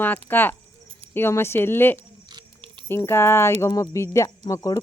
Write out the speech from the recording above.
మా అక్క, ఇక మా చెల్లె, ఇంకా ఇగో మా బిడ్డ, మా కొడుకు.